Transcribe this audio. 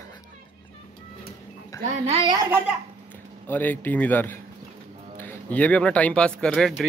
जाना यार घर जा। और एक टीम इधर, ये भी अपना टाइम पास कर रहे हैं।